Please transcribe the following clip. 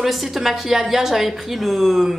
Sur le site Maquillalia, j'avais pris le